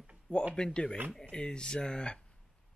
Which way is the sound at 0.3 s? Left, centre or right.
Centre.